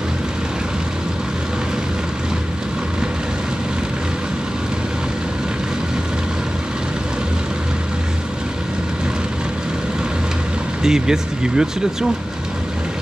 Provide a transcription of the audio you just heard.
Ich gebe jetzt die Gewürze dazu.